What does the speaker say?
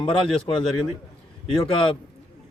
సంబరాలు చేసుకోవడం జరిగింది. ఈ యొక్క